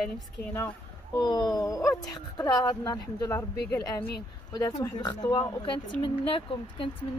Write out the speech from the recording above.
مسكينه وتحقق لها هذا النهار الحمد لله، ربي قال امين ودارت واحد الخطوة. وكنتمناكم.